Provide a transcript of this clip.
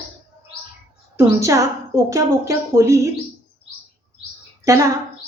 तुमच्या ओक्या बोक्या खोलीत त्याला.